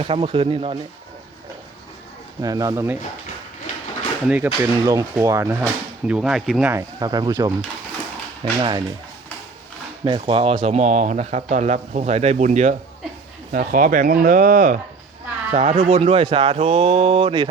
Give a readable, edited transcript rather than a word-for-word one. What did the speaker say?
ครับเมื่อคืนนี้นอนนี่ นะนอนตรงนี้ อันนี้ก็เป็นโรงครัวนะครับ อยู่ง่ายกินง่ายครับท่านผู้ชม ง่ายๆนี่ แม่ครัวอสมนะครับต้อนรับสงสัยได้บุญเยอะ นะขอแบ่งบ้างเนอะ สาธุบุญด้วยสาธุนี่